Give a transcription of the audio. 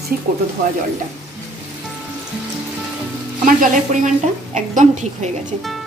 কোটো ধোয়া জলটা। আমার জলের পরিমাণটা একদম ঠিক হয়ে গেছে।